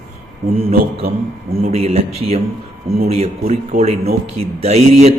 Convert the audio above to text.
உன் நோக்கம், உன்னுடைய லட்சியம், உன்னுடைய குறிக்கோளை நோக்கி தைரிய.